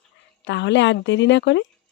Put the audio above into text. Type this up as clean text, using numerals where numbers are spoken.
তাহলে আর দেরি না করে।